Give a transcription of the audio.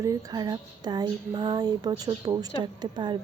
শরীর খারাপ, তাই মা এবছর পৌষ ডাকতে পারবে।